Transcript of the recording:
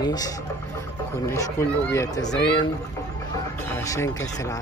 الكورنيش كله بيتزين علشان كأس العالم.